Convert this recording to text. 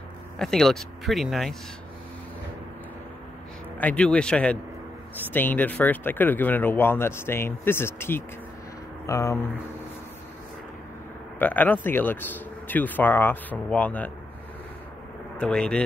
I think it looks pretty nice. I do wish I had stained it first. I could have given it a walnut stain. This is teak. But I don't think it looks too far off from walnut the way it